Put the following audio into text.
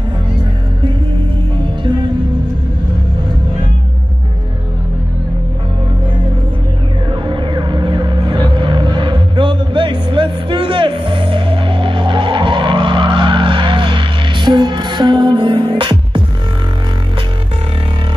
Northern Bass, let's do this! Supersonic.